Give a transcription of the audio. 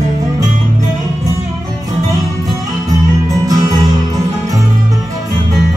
(no speech)